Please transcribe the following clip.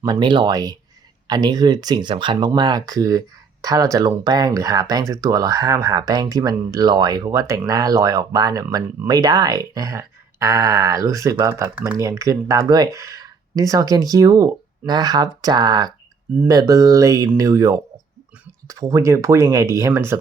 มันไม่ลอย อันนี้คือสิ่งสำคัญมากๆ คือถ้าเราจะลงแป้งหรือหาแป้งสักตัวเราห้ามหาแป้งที่มันลอย เพราะว่าแต่งหน้าลอยออกบ้านเนี่ยมันไม่ได้นะฮะ รู้สึกว่าแบบมันเนียนขึ้นตามด้วย ดินสอเขียนคิ้วนะครับจาก Maybelline New York พูดยังไงดีให้มัน